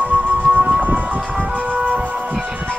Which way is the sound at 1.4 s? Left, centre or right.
Right.